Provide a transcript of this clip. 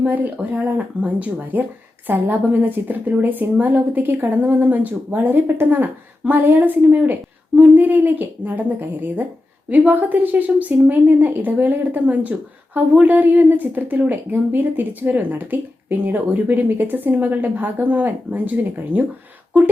മാരിൽ ഒരാളാണ് മഞ്ജു വാര്യർ. സല്ലാപം എന്ന ചിത്രത്തിലൂടെ സിനിമാ ലോകത്തേക്ക് കടന്നു വന്ന മഞ്ജു വളരെ പെട്ടെന്നാണ് മലയാള സിനിമയുടെ മുൻനിരയിലേക്ക് നടന്നു കയറിയത്. വിവാഹത്തിന് ശേഷം സിനിമയിൽ നിന്ന് ഇടവേളയെടുത്ത Manju how old are you എന്ന ചിത്രത്തിലൂടെ ഗംഭീര തിരിച്ചുവരവ് നടത്തി. പിന്നീട് ഒരുപിടി മികച്ച സിനിമകളുടെ ഭാഗമാവാൻ മഞ്ജുവിന് കഴിഞ്ഞു.